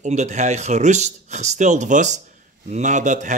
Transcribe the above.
Omdat hij gerust gesteld was nadat hij.